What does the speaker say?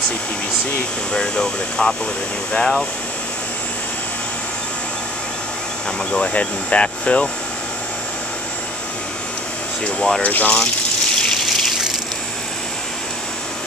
CPVC converted over to copper with a new valve. I'm gonna go ahead and backfill. See the water is on.